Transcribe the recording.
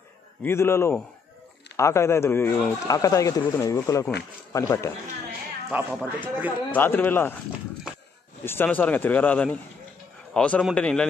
వీధులలో ఆకతాయిగా తిరుగుతున్న యువకులకు పనిపట్టారు. రాత్రి వేళ ఇష్టానుసారంగా తిరగరాదని, అవసరం ఉంటే ఇళ్ళ.